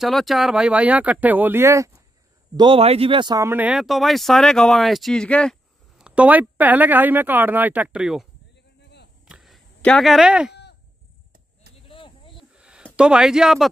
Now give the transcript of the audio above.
चलो चार भाई भाई यहाँ इकट्ठे हो लिए, दो भाई जी वे सामने हैं, तो भाई सारे गवाह हैं इस चीज के। तो भाई पहले के हाई में काटना है ट्रैक्टर हो, क्या कह रहे? तो भाई जी आप।